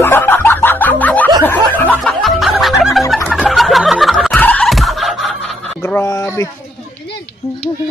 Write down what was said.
Grabe.